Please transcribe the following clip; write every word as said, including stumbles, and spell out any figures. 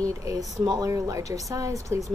Need a smaller, larger size, please.